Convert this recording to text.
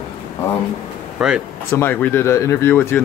Right. So Mike, we did an interview with you in